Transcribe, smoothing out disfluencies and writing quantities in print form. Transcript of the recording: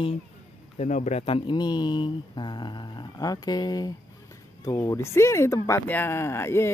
Danau Bratan ini. Nah, oke. Tuh di sini tempatnya.